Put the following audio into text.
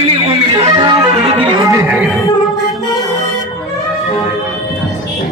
ओ मेला था, पुलिस।